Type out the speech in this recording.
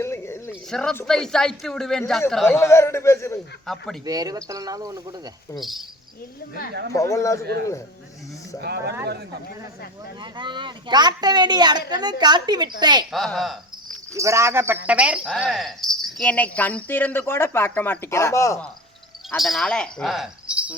சிரத்தை சாய்த்து விடுவேன், ஜாக்கிரதை. கொள்ளக்காரர்கிட்ட பேசுறேங்க. அப்படி. வேறு வெத்தலைனாலும் ஒண்ணு கொடுங்க. பவல் நாசு கொடுங்களேன். காட்ட வேண்டிய இடத்துல காட்டி விட்டேன். இவராகப்பட்டவர் என்னை கண் திறந்து கூட பார்க்க மாட்டேங்கிறார். ஆமா. அதனால.